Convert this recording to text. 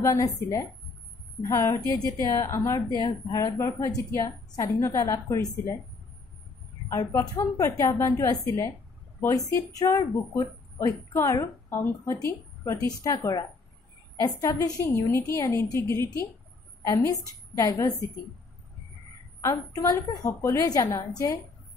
আছিলে ভাৰতীয় যেতিয়া আমাৰ দেশ ভাৰতবৰ্ষই যেতিয়া স্বাধীনতা লাভ কৰিছিলে আৰু প্ৰথম প্ৰত্যাহ্বানটো আছিলে বৈচিত্ৰ্যৰ বুকুত ঐক্য আৰু সংহতি প্ৰতিষ্ঠা কৰা, establishing unity and integrity amidst diversity. তোমালোকে সকলোৱে জানা যে।